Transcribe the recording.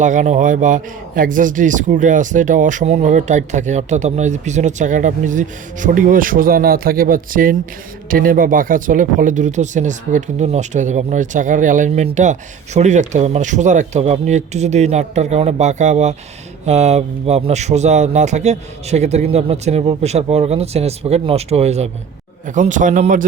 লাগানো হয় বা অ্যাডজাস্ট যে স্ক্রুটা আছে এটা অসমানভাবে টাইট থাকে, অর্থাৎ আপনার এই যে পিছনের চাকাটা আপনি যদি সঠিকভাবে সোজা না থাকে বা চেন টেনে বা বাঁকা চলে, ফলে দ্রুত চেন স্প্রকেট কিন্তু নষ্ট হয়ে যাবে। আপনার চাকার অ্যালাইনমেন্টটা সঠিক রাখতে হবে, মানে সোজা রাখতে হবে। আপনি একটু যদি এই নাটটার কারণে বাঁকা বা আপনার সোজা না থাকে, সেক্ষেত্রে কিন্তু আপনার চেনের উপর প্রেশার পাওয়ার কারণে চেন স্প্রকেট নষ্ট হয়ে যাবে। এখন 6 নম্বর যে